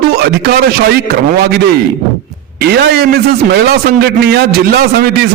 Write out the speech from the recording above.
ಅಧಿಕಾರಶಾಹಿ ಕ್ರಮವಾಗಿದೆ. ಎಐಎಂಎಸ್ಎಸ್ ಮಹಿಳಾ ಸಂಘಟನೆಯ ಜಿಲ್ಲಾ ಸಮಿತಿ.